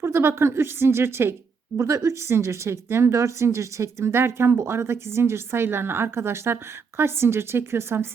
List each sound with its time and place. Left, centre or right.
0.0 s a woman's voice: right